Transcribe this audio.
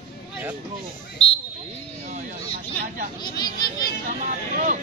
Yep.